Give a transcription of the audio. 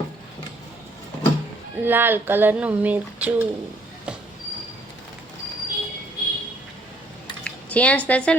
લાલ કલરનું મિરચું. જીયાંશને છે.